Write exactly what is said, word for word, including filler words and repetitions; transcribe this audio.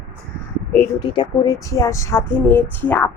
এই রুটিটা করেছি আর সাথে নিয়েছি।